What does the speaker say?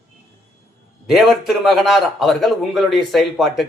தேவர் திருமகனார் அவர்கள் உங்களுடைய செயல்பாட்டுக்கு.